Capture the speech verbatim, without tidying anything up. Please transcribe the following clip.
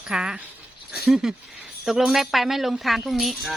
ค่ะ ตกลงได้ไปไหมลงทานพรุ่งนี้